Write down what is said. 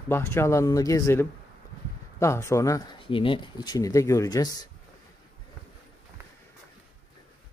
Bahçe alanını gezelim. Daha sonra yine içini de göreceğiz.